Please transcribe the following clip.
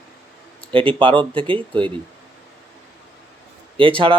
এটি পারদ থেকেই তৈরি। এছাড়া।